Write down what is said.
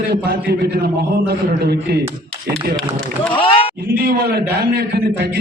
Party పెట్టిన మహోన్నతుడు వ్యక్తి ఎన్టీ రామారావు. హిందీ వాళ్ళ డామినేట్ ని తగ్గి.